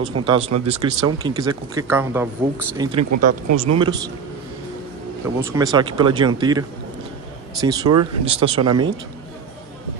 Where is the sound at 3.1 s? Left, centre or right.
Right.